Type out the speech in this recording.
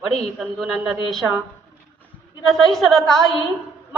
ಒಡೆಯಿತಂದು ನನ್ನ ದೇಶ. ಇದ ಸಹಿಸದ ತಾಯಿ.